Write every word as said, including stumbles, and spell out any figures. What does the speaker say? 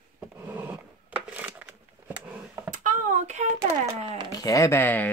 Oh, Care Bears. Care Bears.